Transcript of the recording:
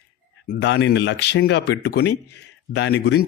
దానిని లక్ష్యంగా పెట్టుకుని దాని గురించి.